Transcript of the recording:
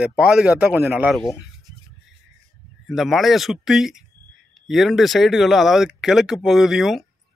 பாதுகாத்தா கொஞ்சம் நல்லாயிருக்கும். இந்த மலையை சுற்றி இரண்டு சைடுகளும், அதாவது கிழக்கு பகுதியும்.